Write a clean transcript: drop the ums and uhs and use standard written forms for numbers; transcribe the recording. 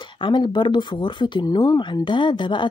عملت برضو في غرفة النوم عندها ده بقى.